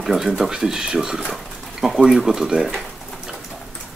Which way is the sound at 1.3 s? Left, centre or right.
Centre.